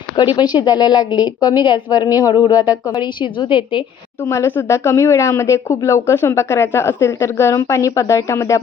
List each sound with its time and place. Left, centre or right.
0.3 s a woman's voice: left
4.3 s a woman's voice: left